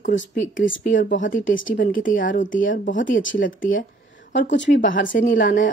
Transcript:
Crispy crispy और बहुत ही tasty बनके तैयार होती है और बहुत ही अच्छी लगती है। और कुछ भी बाहर से नहीं लाना है।